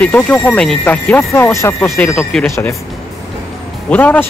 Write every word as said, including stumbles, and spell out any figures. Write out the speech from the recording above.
東京方面に行った平諏訪を始発としている特急列車です。小田原市。